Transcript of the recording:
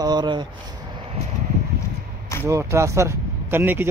और जो ट्रांसफ़र करने की जो।